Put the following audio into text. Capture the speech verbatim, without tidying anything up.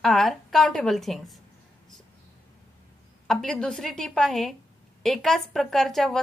Are countable things. आपली दुसरी टीप आहे, एकाच प्रकारच्या.